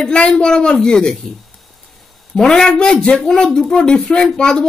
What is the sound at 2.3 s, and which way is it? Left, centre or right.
A woman's voice, centre.